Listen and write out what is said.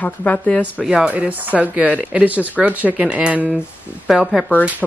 Talk about this, but y'all, it is so good. It is just grilled chicken and bell peppers,